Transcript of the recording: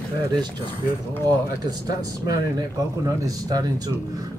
That is just beautiful. Oh, I can start smelling that coconut is starting to